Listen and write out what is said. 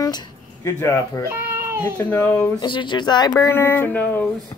Good job, Pert. Hit your nose. Is it your eye burner? Hit your nose.